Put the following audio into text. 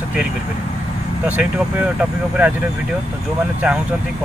ତିଆରି କରିପାରିବେ। ତ ସେଇ ଟପିକ୍ ଉପରେ ଆଜିର ଭିଡ଼ିଓ। ତ ଯେଉଁମାନେ ଚାହୁଁଛନ୍ତି।